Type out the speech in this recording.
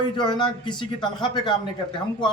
जो है ना किसी की तनख्वाह पे काम नहीं करते। हमको।